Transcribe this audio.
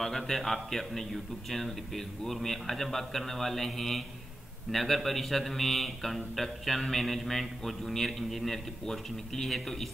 स्वागत है आपके अपने YouTube channel Dipesh गौर में। आज हम बात करने वाले हैं नगर परिषद में कंस्ट्रक्शन मैनेजमेंट और जूनियर इंजीनियर की पोस्ट निकली है, तो इस।